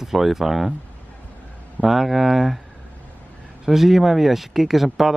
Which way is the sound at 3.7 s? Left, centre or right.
Centre.